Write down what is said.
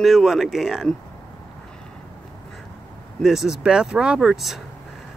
New one again. This is Beth Roberts.